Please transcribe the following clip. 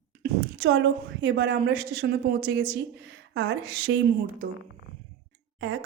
চলো এবার আমরা স্টেশনে পৌঁছে গেছি। আর সেই মুহূর্ত এক।